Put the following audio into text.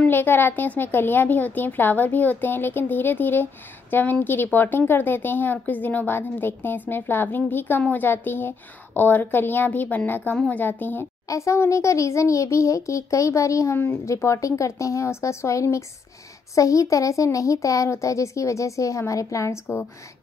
हम लेकर आते हैं उसमें कलियां भी होती हैं, फ्लावर भी होते हैं, लेकिन धीरे धीरे जब इनकी रिपोर्टिंग कर देते हैं और कुछ दिनों बाद हम देखते हैं इसमें फ्लावरिंग भी कम हो जाती है और कलियां भी बनना कम हो जाती हैं। ऐसा होने का रीज़न ये भी है कि कई बारी हम रिपोर्टिंग करते हैं उसका सॉइल मिक्स सही तरह से नहीं तैयार होता है, जिसकी वजह से हमारे प्लांट्स को